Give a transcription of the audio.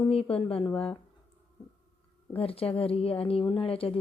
तुम्ही पण बनवा घरच्या घरी आणि उन्हाळ्याच्या.